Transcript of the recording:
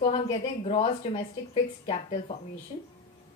को हम कहते हैं gross domestic fixed capital formation.